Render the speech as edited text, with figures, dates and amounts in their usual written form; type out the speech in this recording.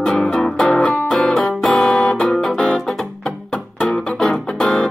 (no speech)